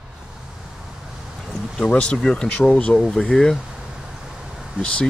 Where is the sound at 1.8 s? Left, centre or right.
Centre.